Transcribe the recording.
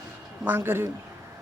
માંગ કરી.